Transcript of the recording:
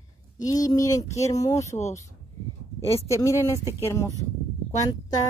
Y miren qué hermosos. Miren este qué hermoso. Cuánta.